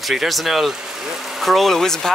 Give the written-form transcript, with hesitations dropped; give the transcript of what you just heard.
There's an old Corolla whizzing past.